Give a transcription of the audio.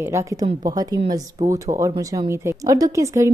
राखी तुम बहुत ही मजबूत हो और मुझे उम्मीद है और दुख की इस घड़ी।